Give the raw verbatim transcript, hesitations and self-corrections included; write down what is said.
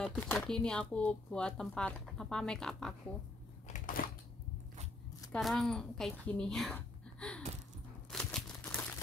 Habis, jadi ini aku buat tempat apa make up aku. Sekarang kayak gini.